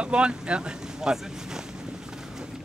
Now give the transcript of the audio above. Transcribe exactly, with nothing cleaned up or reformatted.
Vann. Ja. Her.